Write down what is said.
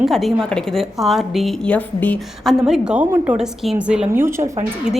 எங்கே அதிகமாக கிடைக்குது? ஆர்டி, எஃப்டி, அந்த மாதிரி கவர்மெண்ட்டோட ஸ்கீம்ஸ் இல்லை மியூச்சுவல் ஃபண்ட்ஸ் இது.